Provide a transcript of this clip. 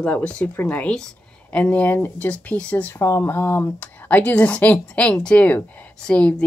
That was super nice. And then just pieces from, I do the same thing too. Save